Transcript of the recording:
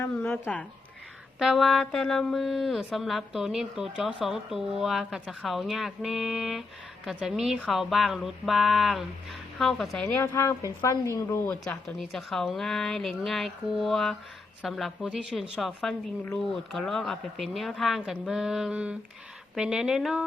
ำเนาะจ้ะ แต่ว่าแต่ละมือสำหรับตัวเน้นตัวเจาะสองตัวก็จะเข้ายากแน่ ก็จะมีเขาบ้างหลุดบ้างเฮาก็ใช้แนวทางเป็นฟันวิ่งรูดจ้ะตัวนี้จะเข้าง่ายเล่นง่ายกว่าสำหรับผู้ที่ชื่นชอบฟันวิ่งรูดก็ลองเอาไปเป็นแนวทางกันเบิง เป็นแน่นอ